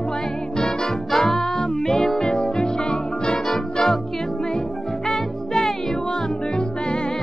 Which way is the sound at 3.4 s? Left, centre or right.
Centre.